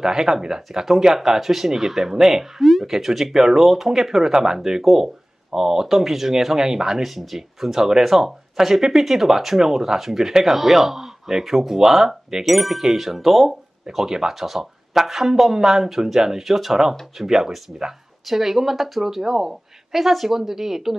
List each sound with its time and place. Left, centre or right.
0.0 s speech: centre
7.0 s speech: centre
13.9 s speech: centre